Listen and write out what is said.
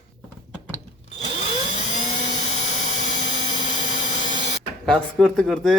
কাজ করতে করতে।